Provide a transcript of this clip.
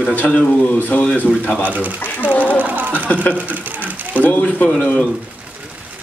다 찾아보고 서울에서 우리 다 맞아. 뭐 하고 싶어요, 레오 형?